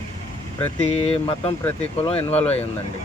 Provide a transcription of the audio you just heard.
ప్రతి మతం, ప్రతి కులం ఇన్వాల్వ్ అయి ఉందండి.